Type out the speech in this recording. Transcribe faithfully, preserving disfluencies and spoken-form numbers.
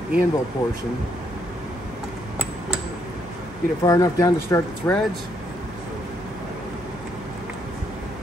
Anvil portion. Get it far enough down to start the threads.